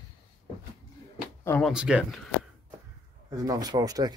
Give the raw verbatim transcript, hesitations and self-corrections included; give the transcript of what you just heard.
And once again, there's another spiral staircase.